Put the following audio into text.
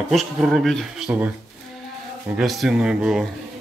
Окошко прорубить, чтобы в гостиную было.